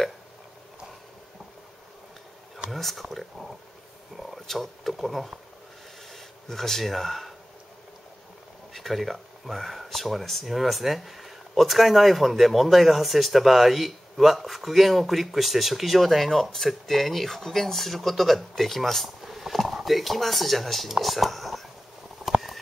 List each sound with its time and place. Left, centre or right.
2.7 s speech: centre
8.7 s speech: centre
22.2 s a sound: centre